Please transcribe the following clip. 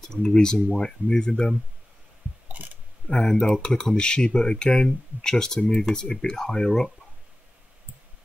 The only reason why I'm moving them. And I'll click on the Shiba again just to move it a bit higher up.